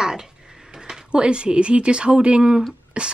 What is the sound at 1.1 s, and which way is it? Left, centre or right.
Speech, right.